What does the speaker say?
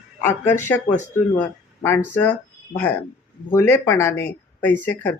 आकर्षक वस्तूंवर माणसं भोलेपणाने पैसे खर्च.